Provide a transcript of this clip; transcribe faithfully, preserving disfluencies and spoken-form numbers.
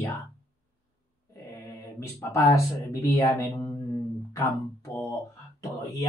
Eh, mis papás vivían en un campo todo.